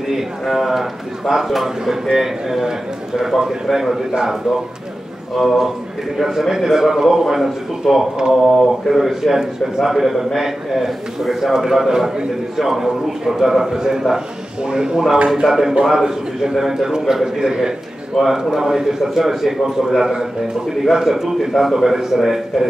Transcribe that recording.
Di spazio, anche perché c'era qualche treno in ritardo. I ringraziamenti verranno dopo, ma innanzitutto credo che sia indispensabile per me, visto che siamo arrivati alla quinta edizione, un lustro già rappresenta una unità temporale sufficientemente lunga per dire che una manifestazione si è consolidata nel tempo. Quindi grazie a tutti intanto per essere